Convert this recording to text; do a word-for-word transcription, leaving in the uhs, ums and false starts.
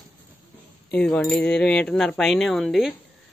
ఇదిగోండి, ఇది మీటర్న్నర పైనే ఉంది.